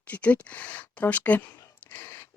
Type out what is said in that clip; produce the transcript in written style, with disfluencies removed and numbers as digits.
Чуть-чуть трошки.